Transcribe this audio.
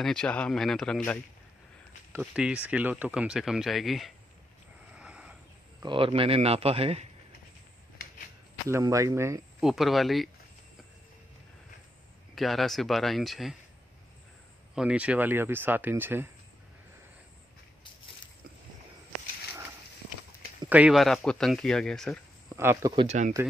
मैंने चाहा मेहनत रंग लाई, तो 30 किलो तो कम से कम जाएगी। और मैंने नापा है लंबाई में, ऊपर वाली 11 से 12 इंच है और नीचे वाली अभी 7 इंच है। कई बार आपको तंग किया गया सर, आप तो खुद जानते हैं।